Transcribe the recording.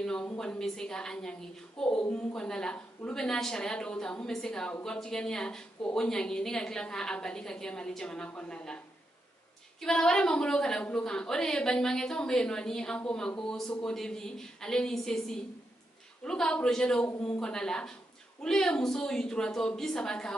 Nɔ mun kɔni bɛ se ka a ɲangi, ko o hukumu kɔnɔna la, olu bɛna sariya dɔw ta mun bɛ se ka gɔrɔtigɛniya ko o ɲangi ni ka tila k'a bali ka kɛ Mali jamana kɔnɔna la. Kibaruya wɛrɛ m'an bolo ka da tulo kan, o de ye baɲumankɛtɔnw bɛ yen nɔ ni an k'o ma ko Socodevi ale ni CECI, olu ka projet dɔw hukumu kɔnɔna la, olu ye musow lujuratɔ 30 ka.